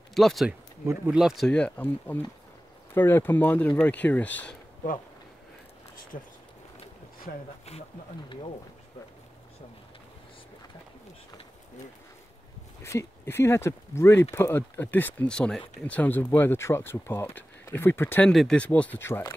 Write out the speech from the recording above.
Love to. Would love to, yeah. I'm very open-minded and very curious. Well, stuff to say about not only the orbs, but some spectacular stuff. Yeah. If you had to really put a distance on it in terms of where the trucks were parked, if we pretended this was the track,